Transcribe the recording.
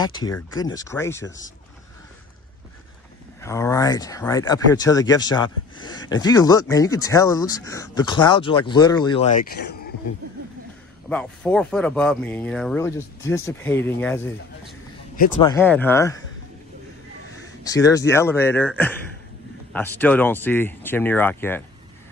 Here, goodness gracious. All right, right up here to the gift shop. And if you can look, man, you can tell it looks, the clouds are like literally like about 4 foot above me, you know, really just dissipating as it hits my head, huh? See, there's the elevator. I still don't see Chimney Rock yet.